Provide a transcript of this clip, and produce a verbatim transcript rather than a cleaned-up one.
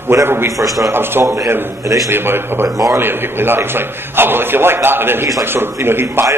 Whenever we first started, I was talking to him initially about, about Marley and people like that. He was like, oh, well, if you like that, and then he's like sort of, you know, he'd buy